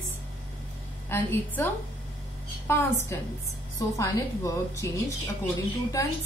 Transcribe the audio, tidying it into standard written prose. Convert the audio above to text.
And it's a past tense. So finite verb changed according to tense.